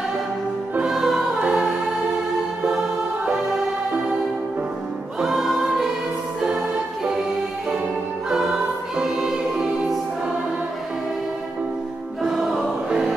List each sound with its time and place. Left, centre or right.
0.8 s music: centre
5.2 s music: centre
6.4 s music: centre
8.3 s music: centre
12.2 s music: centre